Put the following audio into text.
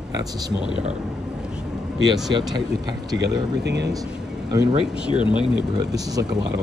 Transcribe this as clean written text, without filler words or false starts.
That's a small yard. But yeah, see how tightly packed together everything is? I mean, right here in my neighborhood, this is like a lot of